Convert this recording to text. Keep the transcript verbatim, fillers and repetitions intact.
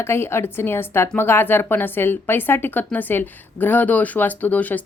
काही अडचणी असतात, मग आजारपण असेल, पैसा टिकत नसेल, ग्रहदोष, वास्तुदोष असतील.